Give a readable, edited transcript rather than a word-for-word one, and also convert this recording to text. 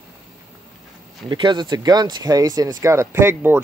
And because it's a guns case and it's got a pegboard